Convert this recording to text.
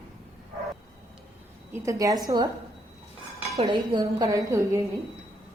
इथं गॅसवर कढई गरम करायला ठेवली आहे मी.